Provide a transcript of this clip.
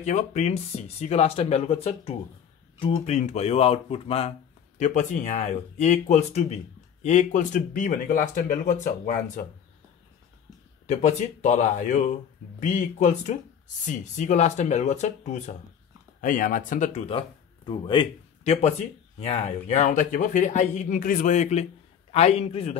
के भयो? प्रिन्ट सी। Seiko last time value कति छ? 2। 2 प्रिन्ट भयो आउटपुटमा। त्यो पछि यहाँ आयो a equals to b। A equals to b भनेको last time value कति छ? 1 छ। त्यो पछि तल आयो be equals to C. Seiko last time value कति छ? 2 छ है। यहाँ माथि छ नि त 2 त 2 भयो है। त्यो पछि यहाँ आयो, यहाँ आउँदा के भयो? फेरि I increase भयो एकले। I increase हुँदा।